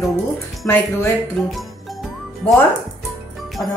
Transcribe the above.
Microwave proof. बल। अथवा।